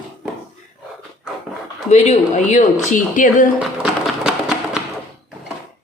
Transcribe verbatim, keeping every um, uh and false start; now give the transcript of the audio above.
വരൂ. അയ്യോ, ചീറ്റിയത്.